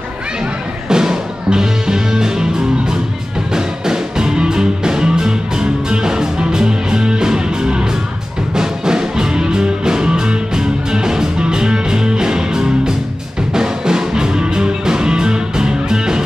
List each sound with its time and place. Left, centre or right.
0.8 s music: centre
3.5 s music: centre